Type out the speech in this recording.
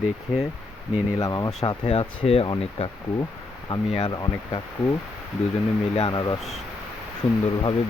দেখে নিয়ে নিলাম। আমার সাথে আছে অনেক কাকু, আমি আর অনেক কাকু দুজনে মিলে আনারস সুন্দরভাবে।